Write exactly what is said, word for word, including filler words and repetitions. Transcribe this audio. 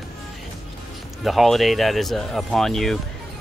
The holiday that is uh, upon you.